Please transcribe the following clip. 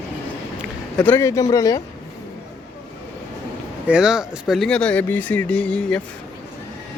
എത്ര gate number കളിയാ? ഏതാ സ്പെല്ലിംഗ്? ഏതാ? ABCDEF.